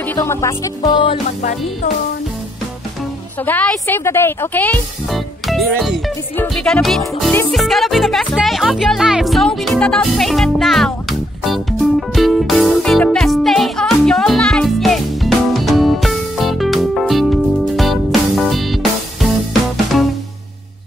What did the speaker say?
Dito mag-basketball, mag-badminton. So guys, save the date, okay? Be ready. This is gonna be the best day of your life. So we need the down payment now. This will be the best day of your life. Yeah.